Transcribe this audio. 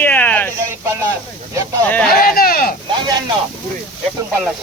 48, 50, 51, 99, 49, 49.